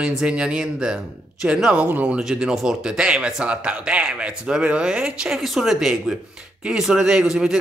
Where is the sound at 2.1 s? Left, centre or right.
Centre.